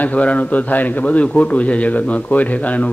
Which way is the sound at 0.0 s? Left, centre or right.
Left.